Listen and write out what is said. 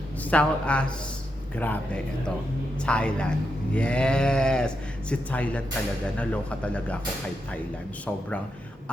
South as, grabe ito. Thailand. Yes! Si Thailand talaga, naloka talaga ako kay Thailand. Sobrang